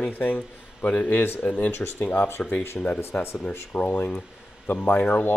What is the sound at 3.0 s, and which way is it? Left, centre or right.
Speech, left.